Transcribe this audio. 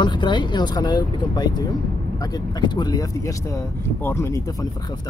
Gekry en ons gaan nou Pick n Pay toe. Ek het oorleef die eerste paar minute van die vergiftiging.